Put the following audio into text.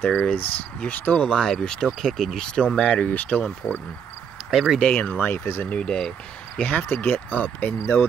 there is you're still alive, you're still kicking, you still matter, you're still important. Every day in life is a new day. You have to get up and know.